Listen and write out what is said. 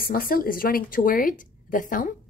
Muscle is running toward the thumb.